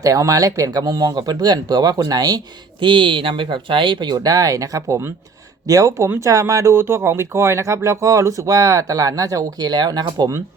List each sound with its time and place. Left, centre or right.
0.0 s speech: right
2.8 s speech: right
4.1 s speech: right